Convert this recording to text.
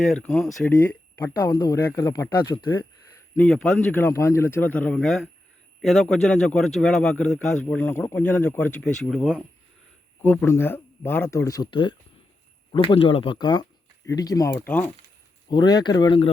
இருக்கும் செடி. பட்டா வந்து 1 ஏக்கர் தான் பட்டா சொத்து. நீங்கள் பதிஞ்சுக்கலாம். 15 லட்ச ரூபா தர்றவங்க ஏதோ கொஞ்சம் நஞ்சம் குறைச்சி வேலை பார்க்குறது காசு போடலாம் கூட கொஞ்சம் நஞ்சம் குறைச்சி பேசி விடுவோம். கூப்பிடுங்க. பாரத்தோடு சொத்து, உடும்பன்சோலை பக்கம், இடுக்கி மாவட்டம். 1 ஏக்கர் வேணுங்கிற.